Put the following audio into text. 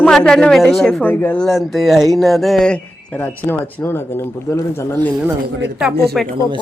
మాట్లాడినా పెట్టేసే ఫోన్. గల్లంతే అయినదే. సరే, వచ్చినావు నాకు. నేను పొద్దున్న నుంచి అన్నం తిన్నా, నాకు ఒకటి పని చేసి పెట్టు, అన్నం.